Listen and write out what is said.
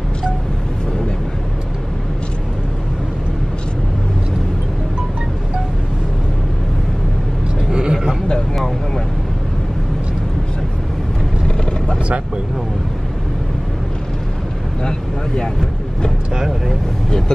Phượng đẹp quá. Tắm được ngon không mà. Sát biển luôn rồi. Đó, nó dài. Tới rồi đây.